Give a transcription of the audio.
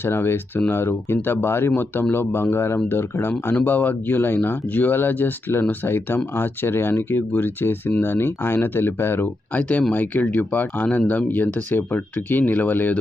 అంచనా వేస్తున్నారు. ఇంత భారీ మొత్తంలో బంగారం దొరకడం అనుభవజ్ఞులైన జియాలజిస్టులను సైతం ఆశ్చర్యానికి గురిచేసిందని ఆయన తెలిపారు. అయితే మైకేల్ డ్యూపాంట్ ఆనందం ఎంతసేపటికి నిలవలేదు.